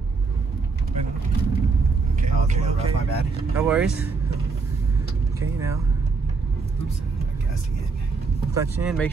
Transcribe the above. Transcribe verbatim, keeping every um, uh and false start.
Okay, okay, That was a little rough, my bad. No worries. Okay, now. Oops, I'm gassing it. Clutch in, make